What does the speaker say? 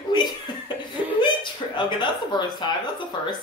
Okay, that's the first time. That's the first.